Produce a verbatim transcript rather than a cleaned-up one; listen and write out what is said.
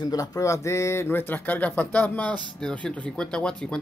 Haciendo las pruebas de nuestras cargas fantasmas de doscientos cincuenta watts, cincuenta.